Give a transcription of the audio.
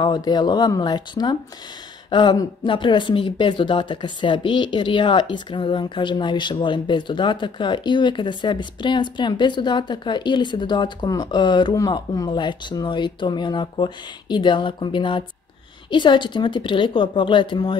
Delova, mlečna. Napravila sam ih bez dodataka sebi, jer ja iskreno da vam kažem najviše volim bez dodataka i uvijek kada sebi spremam, spremam bez dodataka ili sa dodatkom ruma u mlečnoj, to mi je onako idealna kombinacija. I sada ćete imati priliku da pogledate moju